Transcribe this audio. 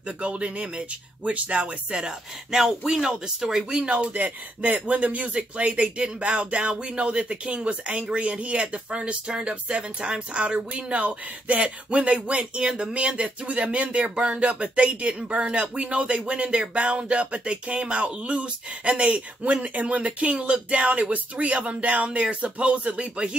The golden image which thou hast set up. Now, we know the story. We know that when the music played, they didn't bow down. We know that the king was angry and he had the furnace turned up 7 times hotter. We know that when they went in, the men that threw them in there burned up, but they didn't burn up. We know they went in there bound up, but they came out loose. And when the king looked down, it was 3 of them down there supposedly, but he